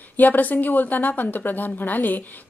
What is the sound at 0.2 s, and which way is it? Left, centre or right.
A woman's voice, left.